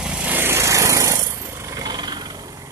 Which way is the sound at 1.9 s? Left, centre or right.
Right.